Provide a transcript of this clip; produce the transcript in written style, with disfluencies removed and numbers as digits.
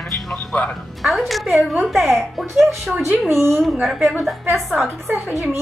Que não se guardam. A última pergunta é: o que achou de mim? Agora pergunta pessoal, o que você achou de mim?